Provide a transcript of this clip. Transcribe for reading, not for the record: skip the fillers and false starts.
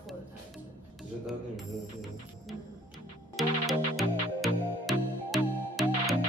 خودت. چه درد نمی‌ده؟ نه.